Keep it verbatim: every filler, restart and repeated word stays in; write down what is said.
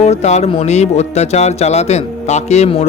তার মনিব অত্যাচার চালাতেন, তাকে।